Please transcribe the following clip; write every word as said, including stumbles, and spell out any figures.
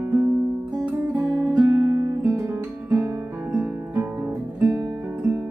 (no speech)